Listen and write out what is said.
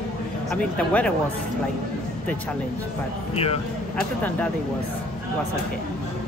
I mean, the weather was like the challenge, but other than that, it was okay.